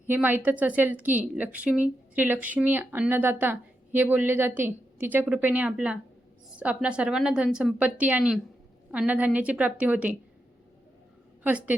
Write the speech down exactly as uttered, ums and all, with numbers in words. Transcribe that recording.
हे माहीतच असेल की लक्ष्मी श्री लक्ष्मी अन्नदाता हे बोलले जाते. तिच्या कृपेने आपला आपणा सर्वांना धनसंपत्ती आणि अन्नधान्याची प्राप्ती होते असते.